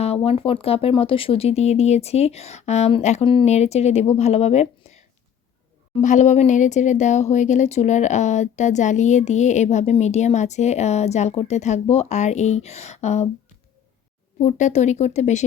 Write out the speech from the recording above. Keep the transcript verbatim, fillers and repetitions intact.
One fourth কাপের মতো সুজি দিয়ে দিয়েছি। এখন নেড়ে চেড়ে দেবো ভালোভাবে। ভালোভাবে নেড়ে চেড়ে দেওয়া হয়ে গেলে চুলারটা জ্বালিয়ে দিয়ে এভাবে মিডিয়াম আছে জাল করতে থাকবো। আর এই পুরটা তৈরি করতে বেশি।